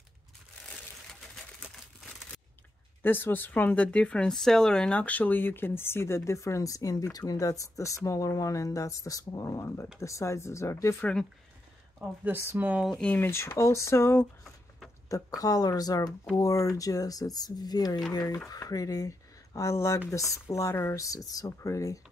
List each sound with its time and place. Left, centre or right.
2.0 s crumpling: centre
3.0 s speech: left
11.0 s speech: centre
12.3 s speech: right
13.1 s speech: left
15.0 s speech: left
16.3 s speech: left
18.1 s speech: left